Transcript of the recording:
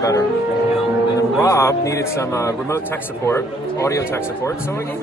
Better. And Rob needed some remote tech support, audio tech support, so I gave